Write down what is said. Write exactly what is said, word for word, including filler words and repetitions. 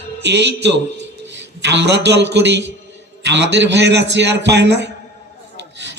এই তো আমরা দল করি, আমাদের ভাইয়েরা চেয়ার পায় না।